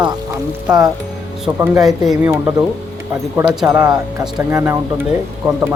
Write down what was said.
అంత సుఖంగా అయితే ఏమీ ఉండదు, అది కూడా చాలా కష్టంగానే ఉంటుంది.